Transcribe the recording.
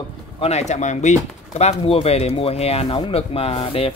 Con này chạy bằng pin. Các bác mua về để mùa hè nóng được mà đề.